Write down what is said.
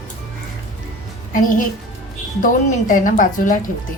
आणि हे 2 मिनटं ना बाजूला ठेवते.